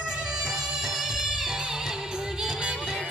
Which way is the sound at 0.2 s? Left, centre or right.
Centre.